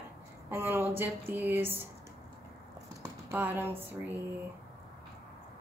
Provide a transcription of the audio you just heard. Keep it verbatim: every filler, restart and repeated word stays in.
And then we'll dip these bottom three.